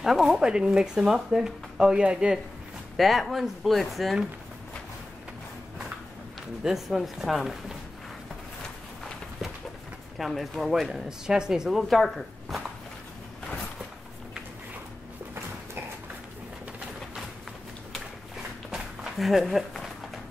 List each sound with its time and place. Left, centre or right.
0.0 s speech: centre
3.0 s speech: centre
6.6 s speech: centre
10.1 s speech: centre
18.7 s walk: centre